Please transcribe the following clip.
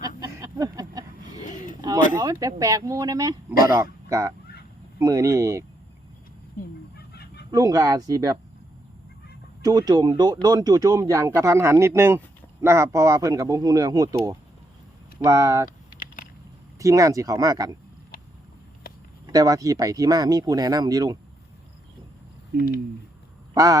เอา บ่ดิ เอามันแปลกๆหมู่ได้ไหม บ่ดอกกะมื้อนี้ลุงก็อาจสิแบบ จู่โจมโดนจู่โจมอย่างกระทันหันนิดนึงนะครับ เพราะว่าเพิ่นก็บ่ฮู้เนื้อฮู้ตัวว่าทีมงานสิเข้ามากัน แต่ว่าที่ไปที่มามีผู้แนะนำดิลุง ป้า